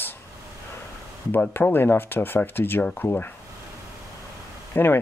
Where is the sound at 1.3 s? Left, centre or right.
Left.